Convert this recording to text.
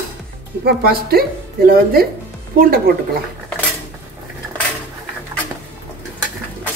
இப்போ ஃபஸ்ட்டு இதில் வந்து பூண்டை போட்டுக்கலாம்.